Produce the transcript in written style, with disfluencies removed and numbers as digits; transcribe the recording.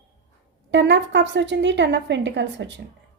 Ten of cups వచ్చింది, ten of pentacles వచ్చింది.